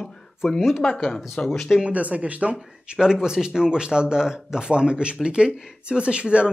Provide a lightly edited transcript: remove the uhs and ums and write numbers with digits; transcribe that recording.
Foi muito bacana, pessoal. Gostei muito dessa questão. Espero que vocês tenham gostado da forma que eu expliquei. Se vocês fizeram